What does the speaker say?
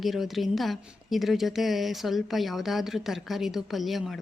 ಆಗಿರೋದ್ರಿಂದ ಇದ್ರ ಜೊತೆ ಸ್ವಲ್ಪ ಯಾವುದಾದ್ರೂ ತರಕಾರಿದು ಪಲ್ಯ.